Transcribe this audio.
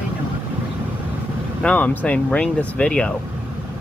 No, I'm saying ring this video.